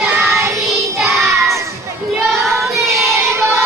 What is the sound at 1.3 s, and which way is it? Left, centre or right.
Child singing, right.